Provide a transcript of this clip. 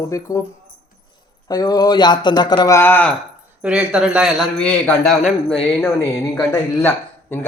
ಹೋಗ್ಬೇಕು. ಅಯ್ಯೋ, ಯಾರು ತಂದಾಕರವ? ಇವ್ರು ಹೇಳ್ತಾರಲ್ಲ ಎಲ್ಲರೂ, ಗಂಡ ಅವನೇ ಏನವನೇ, ನಿನ್ನ ಗಂಡ ಇಲ್ಲ ನಿನ್ನ.